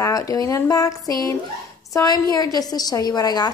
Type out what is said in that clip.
About doing unboxing. So I'm here just to show you what I got.